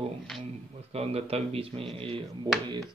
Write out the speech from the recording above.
इसका गत्ता भी बीच में ये।